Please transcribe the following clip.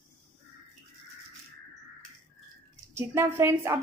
जितना फ्रेंड्स आप